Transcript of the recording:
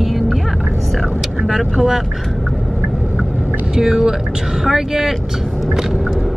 And yeah, so I'm about to pull up to Target.